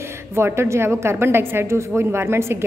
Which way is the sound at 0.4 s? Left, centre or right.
Right.